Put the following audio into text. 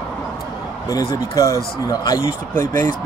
Then is it because, you know, I used to play baseball?